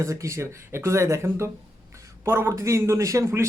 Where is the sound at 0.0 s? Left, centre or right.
Right.